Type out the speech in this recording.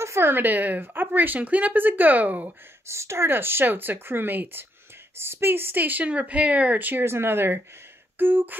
Affirmative. Operation Cleanup is a go. Stardust, shouts a crewmate. Space station repair, cheers another. Goo.